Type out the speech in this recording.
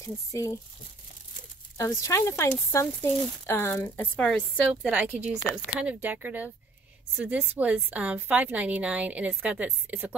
Can see, I was trying to find something as far as soap that I could use that was kind of decorative. So this was $5.99, and it's got this, it's a